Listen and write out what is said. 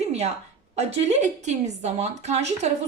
Ya, acele ettiğimiz zaman karşı tarafı